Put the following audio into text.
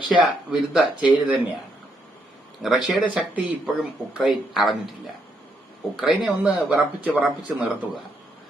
Russia വിരുദ്ധ ചേരി തന്നെയാണ്. റഷ്യയുടെ ശക്തി ഇപ്പോഴും ഉക്രൈൻ അറിഞ്ഞിട്ടില്ല. ഉക്രൈനെ ഒന്ന് വിറപ്പിച്ച് വിറപ്പിച്ച് നിർത്തുക.